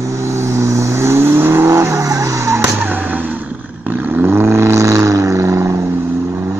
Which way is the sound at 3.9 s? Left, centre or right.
Right.